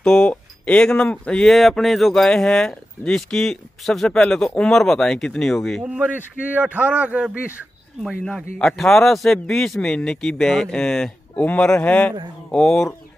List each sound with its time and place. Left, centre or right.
0.0 s speech: centre
1.5 s speech: centre
5.9 s a man's voice: right
8.0 s speech: centre
11.3 s speech: centre